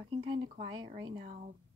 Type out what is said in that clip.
Talking kind of quiet right now.